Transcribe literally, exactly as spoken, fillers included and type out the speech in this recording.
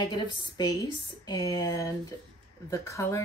Negative Space, and the color.